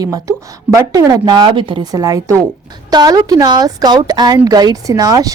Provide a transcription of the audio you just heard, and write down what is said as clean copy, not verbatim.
ಮತ್ತು ಬಟ್ಟೆಗಳನ್ನು ವಿತರಿಸಲಾಯಿತು. ತಾಲೂಕಿನ ಸ್ಕೌಟ್ ಅಂಡ್ ಗೈಡ್ಸಿನ.